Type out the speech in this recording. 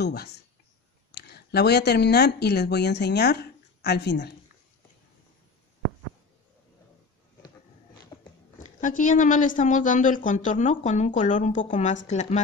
Uvas. La voy a terminar y les voy a enseñar al final. Aquí ya nada más le estamos dando el contorno con un color un poco más